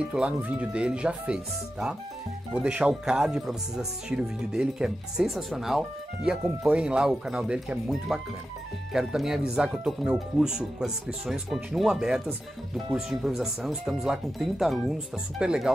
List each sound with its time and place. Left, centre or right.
0.0 s speech: centre
0.4 s speech: right; by 5.9 s centre
6.7 s speech: centre
15.4 s speech: centre